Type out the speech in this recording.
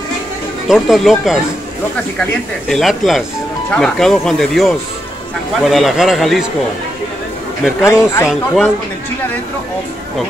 Tortas locas. Locas y calientes. El Atlas. Mercado Juan de Dios. Guadalajara, Jalisco. Mercado San Juan. Con el chile adentro o